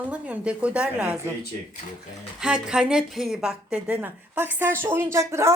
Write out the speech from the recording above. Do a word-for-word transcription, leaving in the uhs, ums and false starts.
Anlamıyorum. Dekoder lazım. Kanepeyi çek diyor. Kanepeyi. Ha, kanepeyi bak dedene. Bak sen şu oyuncakları al.